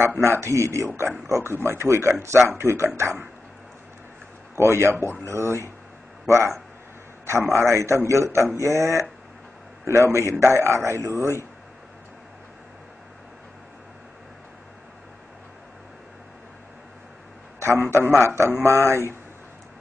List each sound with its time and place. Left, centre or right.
0.2 s speech: right
4.6 s speech: right
7.5 s a man's voice: right
17.6 s a sound: right
17.9 s a man's voice: right
18.2 s speech: right